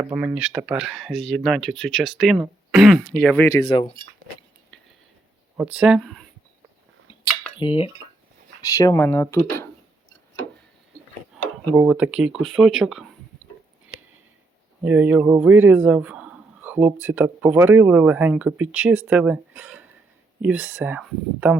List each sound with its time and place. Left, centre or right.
0.0 s speech: centre
4.7 s a sound: centre
5.5 s speech: centre
7.6 s speech: centre
11.7 s speech: centre
14.8 s speech: centre